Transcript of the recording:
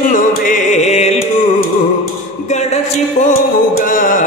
వేలు గడచిపోవుగా.